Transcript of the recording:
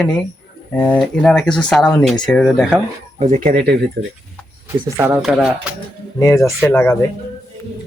এনারা কিছু চারাও নিয়েছে, ওই যে দেখাও, ওই যে ক্যারেটের ভিতরে কিছু চারাও তারা নিয়ে যাচ্ছে, লাগাবে।